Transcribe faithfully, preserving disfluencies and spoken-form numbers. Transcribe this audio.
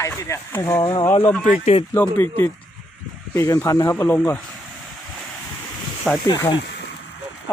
ไม่พออ๋อลมปีกติดลมปีกติด ปีกกันพันนะครับเอาลงก่อน สายปีกพัน